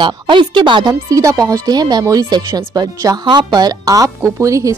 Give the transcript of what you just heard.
और इसके बाद हम सीधा पहुंचते हैं मेमोरी सेक्शंस पर, जहां पर आपको पूरी